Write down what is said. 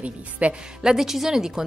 Riviste. La decisione di